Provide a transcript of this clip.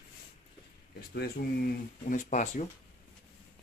Esto es un espacio.